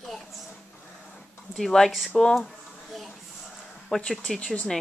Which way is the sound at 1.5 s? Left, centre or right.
Centre.